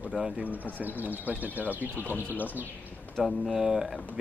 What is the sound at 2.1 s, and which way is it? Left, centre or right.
Speech, left.